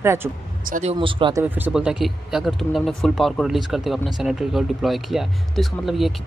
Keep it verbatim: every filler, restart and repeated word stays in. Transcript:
रह चुका। साथ ही वो मुस्कुराते हुए फिर से बोलता है कि अगर तुमने अपने फुल पावर को रिलीज करते हुए अपने सैनिटरी को डिप्लॉय किया है तो इसका मतलब ये कि।